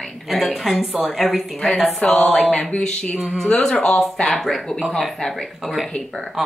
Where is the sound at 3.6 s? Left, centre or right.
Centre.